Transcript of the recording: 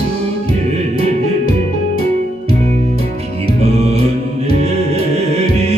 비만.